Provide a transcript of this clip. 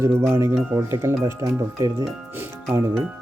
രൂപ ആണെങ്കിലും കോട്ടക്കലിന്റെ bus stand തൊട്ടടുത്ത് ആണിത്.